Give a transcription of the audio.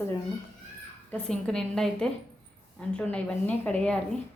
చూడండి, ఇంకా సింక్ నిండా అయితే అంట్లు ఉన్నాయి, ఇవన్నీ కడిగేయాలి.